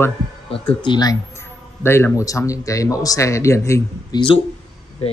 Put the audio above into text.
Và cực kỳ lành. Đây là một trong những cái mẫu xe điển hình ví dụ về.